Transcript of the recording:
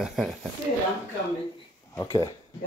Sit, I'm coming. Okay.